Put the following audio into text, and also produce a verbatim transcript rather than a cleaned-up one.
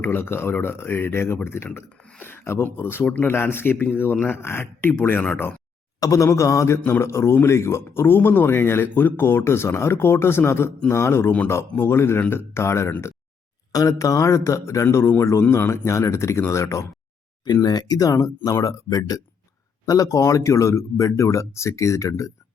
കളൊക്കെ അവരോട് രേഖപ്പെടുത്തിയിട്ടുണ്ട്. അപ്പം റിസോർട്ടിന്റെ ലാൻഡ്സ്കേപ്പിംഗ് എന്ന് പറഞ്ഞാൽ അടിപൊളിയാണ് കേട്ടോ. അപ്പോൾ നമുക്ക് ആദ്യം നമ്മുടെ റൂമിലേക്ക് പോകാം. റൂമെന്ന് പറഞ്ഞു കഴിഞ്ഞാൽ ഒരു ക്വാർട്ടേഴ്സാണ്. ആ ഒരു ക്വാർട്ടേഴ്സിനകത്ത് നാല് റൂമുണ്ടാവും. മുകളിൽ രണ്ട്, താഴെ രണ്ട്. അങ്ങനെ താഴത്തെ രണ്ട് റൂമുകളിൽ ഒന്നാണ് ഞാൻ എടുത്തിരിക്കുന്നത് കേട്ടോ. പിന്നെ ഇതാണ് നമ്മുടെ ബെഡ്. നല്ല ക്വാളിറ്റി ഉള്ള ഒരു ബെഡ് ഇവിടെ സെറ്റ് ചെയ്തിട്ടുണ്ട്.